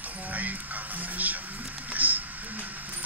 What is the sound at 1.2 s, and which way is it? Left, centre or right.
Music, right.